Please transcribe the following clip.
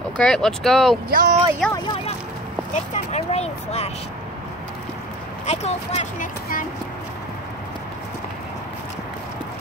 Okay, let's go. Yeah. Next time I'm riding Flash. I call Flash next time.